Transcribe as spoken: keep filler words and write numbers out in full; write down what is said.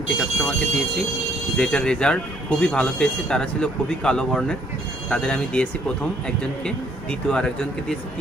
কাস্টমারকে দিয়েছি, যেটার রেজাল্ট খুবই ভালো পেয়েছি। তারা ছিল খুবই কালো বর্ণের, তাদের আমি দিয়েছি প্রথম একজনকে, দ্বিতীয় আরেকজনকে দিয়েছি।